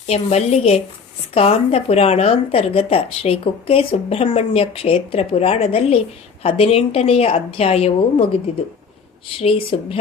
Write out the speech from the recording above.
ಎಂಬಲ್ಲಿಗೆ ಸ್ಕಾಂದ ಪುರಾಣಾಂತರ್ಗತ ಶ್ರೀ ಕುಕ್ಕೆ ಸುಬ್ರಹ್ಮಣ್ಯ ಕ್ಷೇತ್ರ ಪುರಾಣದಲ್ಲಿ 18ನೆಯ ಅಧ್ಯಾಯವೂ ಮುಗಿದಿದು. ಶ್ರೀ.